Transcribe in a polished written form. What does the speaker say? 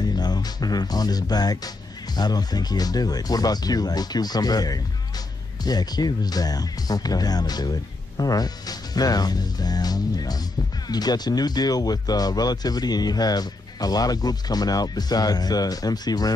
You know, on his back, I don't think he'd do it. What about Cube? Like Will Cube come back? Yeah, Cube is down. Okay. He's down to do it. All right. Now, is down, you know. You got your new deal with Relativity, and you have a lot of groups coming out besides MC Ren.